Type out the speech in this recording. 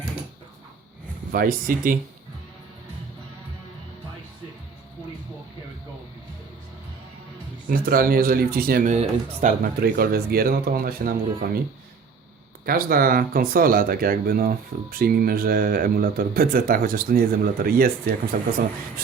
Vice City. Vice City, 24 karat gold these days. Naturalnie, jeżeli wciśniemy start na którejkolwiek z gier, no to ona się nam uruchomi. Każda konsola, tak jakby, no przyjmijmy, że emulator PC, chociaż to nie jest emulator, jest jakąś tam konsolą.